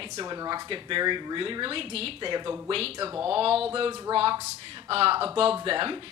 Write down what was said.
So when rocks get buried really, really deep, they have the weight of all those rocks above them.